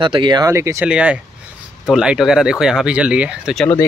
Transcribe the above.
था तो ये यहाँ लेके चले आए। तो लाइट वगैरह देखो यहाँ भी जल रही है। तो चलो देख।